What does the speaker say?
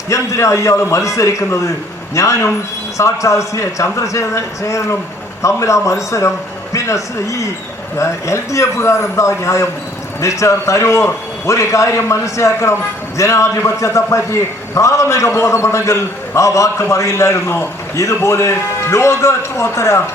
എന്തിനാ ഇയാൾ മത്സരിക്കുന്നത്? ഞാനും സാക്ഷാൽ ചന്ദ്രശേഖരനും തമ്മിലാ മത്സരം. പിന്നെ ഈ LDFകാരെന്താ ന്യായം? മിസ്റ്റർ തരൂർ, ഒരു കാര്യം മനസ്സിലാക്കണം. ജനാധിപത്യത്തെ പറ്റി പ്രാഥമിക ബോധമുണ്ടെങ്കിൽ ആ വാക്ക് പറയില്ലായിരുന്നു. ഇതുപോലെ ലോകോത്തര.